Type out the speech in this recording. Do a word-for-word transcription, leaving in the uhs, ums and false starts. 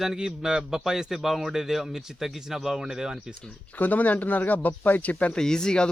దానికి బ- బొప్పాయి వేస్తే బాగుండేదే, మిర్చి తగ్గించినా బాగుండేదే అనిపిస్తుంది. కొంతమంది అంటున్నారుగా బొప్పాయి చెప్పేంత ఈజీ కాదు.